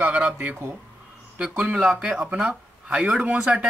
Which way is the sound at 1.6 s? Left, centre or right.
Centre.